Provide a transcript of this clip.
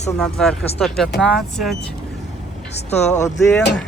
Основна дверка 115, 101.